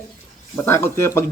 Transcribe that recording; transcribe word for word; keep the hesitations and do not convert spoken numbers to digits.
Matakot kayo pag.